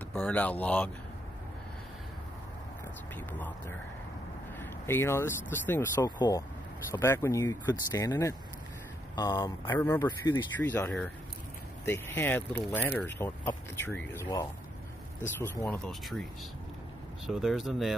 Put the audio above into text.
The burned out log. Got some people out there. Hey, you know, this thing was so cool. So back when you could stand in it, I remember a few of these trees out here. They had little ladders going up the tree as well. This was one of those trees. So there's the nail.